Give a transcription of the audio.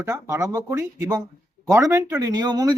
আরম্ভ করি এবং গভর্নমেন্টের নিয়ম অনুযায়ী।